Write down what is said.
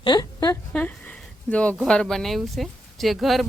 જો ઘર બનાવ્યું છે, જે ઘર.